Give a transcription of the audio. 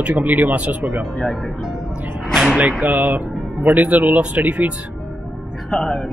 To complete your master's program. Yeah, exactly. And like, what is the role of StudyFeeds?